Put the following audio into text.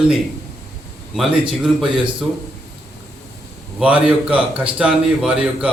మళ్ళీ చిగురింపజేస్తూ వారి యొక్క కష్టాన్ని, వారి యొక్క